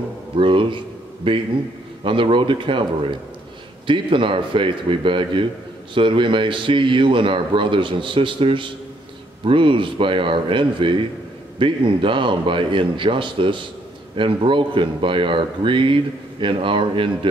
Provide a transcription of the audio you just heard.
Bruised, beaten on the road to Calvary. Deepen our faith, we beg you, so that we may see you and our brothers and sisters, bruised by our envy, beaten down by injustice, and broken by our greed and our indifference.